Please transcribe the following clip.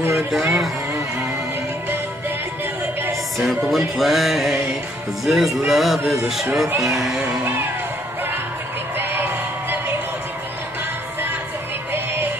Or die. Simple and plain, 'cause this love is a sure thing.